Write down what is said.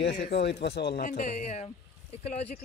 Years ago it was all And natural. Ecological.